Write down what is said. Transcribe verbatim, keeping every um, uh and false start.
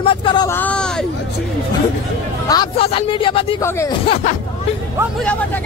मत करो भाई, आप सोशल मीडिया पर दिखोगे। वो मुझे।